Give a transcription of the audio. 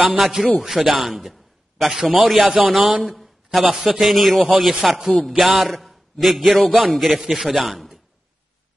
و مجروح شدند و شماری از آنان توسط نیروهای سرکوبگر به گروگان گرفته شدند.